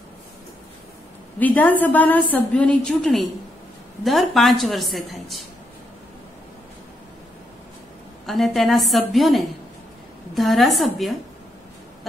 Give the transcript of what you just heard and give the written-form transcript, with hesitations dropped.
વિધાનસભાના સભ્યોની ચૂંટણી દર 5 વર્ષે થાય છે અને તેના સભ્યોને ધારાસભ્ય.